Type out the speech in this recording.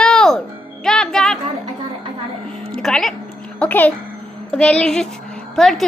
Drop, drop. I got it, I got it, I got it. You got it? Okay. Okay, let's just put it.